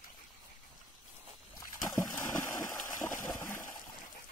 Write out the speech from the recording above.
(no speech)